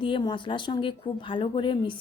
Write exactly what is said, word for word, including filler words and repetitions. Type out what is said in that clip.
দিয়ে মশলার সঙ্গে খুব ভালো করে মিশিয়ে।